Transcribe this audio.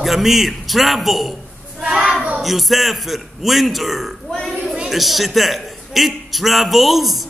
جميل. Travel يسافر. Winter الشتاء. It travels.